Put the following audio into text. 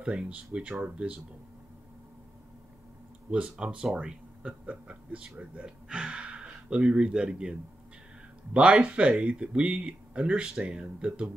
Things which are visible. I'm sorry. I misread that. Let me read that again. By faith, we understand that the